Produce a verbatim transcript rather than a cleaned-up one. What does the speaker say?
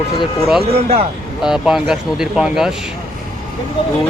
সাইজের কোরাল, আহ, পাঙ্গাস, নদীর পাঙ্গাস, রুই।